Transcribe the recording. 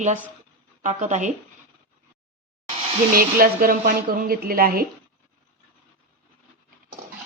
Glass टाकत आहे. हे मी एक ग्लास गरम पाणी करून घेतलेलं आहे.